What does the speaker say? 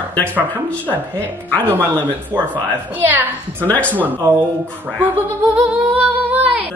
Next problem, how many should I pick? I know my limit, 4 or 5. Yeah. So next one. Oh crap. What?